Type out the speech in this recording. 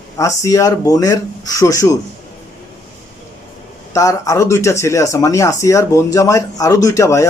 আসিয়ার বোনের শ্বশুর, তার আরো দুইটা ছেলে আছে, মানে আসিয়ার বোন জামাইয়ের আরো দুইটা ভাই।